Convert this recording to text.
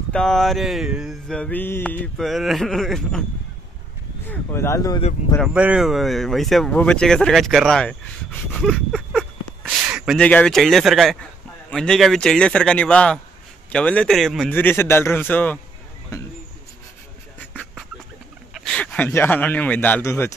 तारे ज़मीं पर वो डाल दूँ तो बराबर वैसे वो बच्चे का सरकाज कर रहा है। म्हणजे क्या अभी चढ़ले सरका, म्हणजे क्या अभी चढ़ले सरका नहीं बा, क्या बोले तेरे मंजूरी से डाल रहा हूँ सो। नहीं मैं डाल दूँ।